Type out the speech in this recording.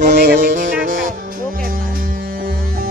ตรงนี้ก็มีที่นั่งค่ะ ลูกเก็บมา